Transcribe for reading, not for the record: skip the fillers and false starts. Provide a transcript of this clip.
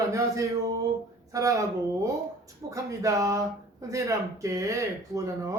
안녕하세요. 사랑하고 축복합니다. 선생님과 함께 국어 단어.